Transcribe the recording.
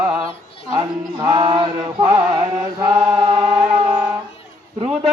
अंधार फार झाला. हृदय.